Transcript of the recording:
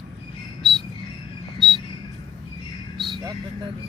क्या करता है?